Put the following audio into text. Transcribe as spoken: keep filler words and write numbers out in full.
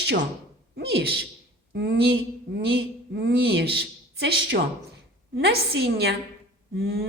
Що? Ніж. Ні, ні, ніж. Це що? Насіння.